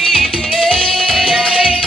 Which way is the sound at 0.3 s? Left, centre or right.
Centre.